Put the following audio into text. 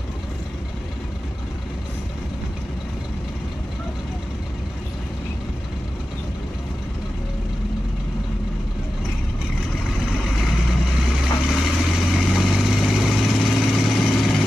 (no speech)